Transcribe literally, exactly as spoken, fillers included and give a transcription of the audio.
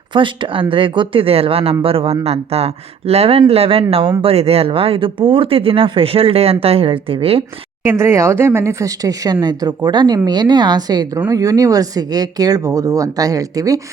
First ಅಂದರೆ ಗೊತ್ತಿದೆ ಅಲ್ವಾ, ನಂಬರ್ ಒನ್ ಅಂತ. Eleven eleven November ಇದೆ ಅಲ್ವಾ, ಇದು ಪೂರ್ತಿ ದಿನ ಸ್ಪೆಷಲ್ ಡೇ ಅಂತ ಹೇಳ್ತೀವಿ. ಏಕೆಂದರೆ ಯಾವುದೇ ಮ್ಯಾನಿಫೆಸ್ಟೇಷನ್ ಇದ್ದರೂ ಕೂಡ, ನಿಮ್ಮ ಏನೇ ಆಸೆ ಇದ್ರೂ ಯೂನಿವರ್ಸಿಗೆ ಕೇಳಬಹುದು ಅಂತ ಹೇಳ್ತೀವಿ.